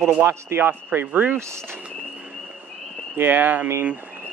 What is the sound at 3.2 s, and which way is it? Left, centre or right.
Speech, right.